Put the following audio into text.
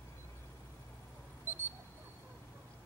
(no speech)